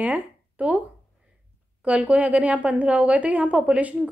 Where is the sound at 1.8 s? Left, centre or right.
Right.